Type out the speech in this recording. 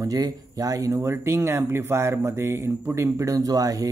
म्हणजे या inverting ॲम्प्लिफायरमध्ये input impedance जो आहे.